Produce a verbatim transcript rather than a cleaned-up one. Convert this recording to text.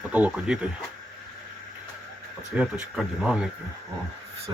Потолок одітий. Подсветочка, динаміки, о, все.